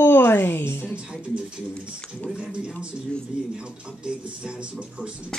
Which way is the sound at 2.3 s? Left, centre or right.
Centre.